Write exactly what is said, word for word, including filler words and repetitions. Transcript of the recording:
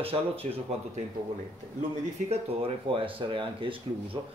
Lasciarlo acceso quanto tempo volete. L'umidificatore può essere anche escluso.